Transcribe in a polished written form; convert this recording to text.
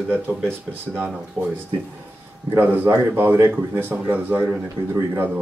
Da je to bez presedana u povijesti grada Zagreba, ali rekao bih ne samo grada Zagreba, nego i drugih gradova.